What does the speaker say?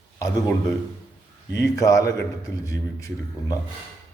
അതുകൊണ്ട് ഈ കാലഘട്ടത്തിൽ ജീവിച്ചിരിക്കുന്ന